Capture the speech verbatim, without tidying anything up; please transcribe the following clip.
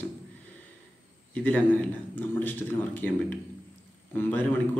ഇതിലങ്ങനെയല്ല, നമ്മുടെ ഇഷ്ടത്തിന് വർക്ക് ചെയ്യാൻ പറ്റും. ഒമ്പതര മണിക്കൂർ.